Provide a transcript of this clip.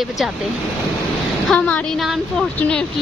बचाते। हमारी ना अनफॉर्चुनेटली।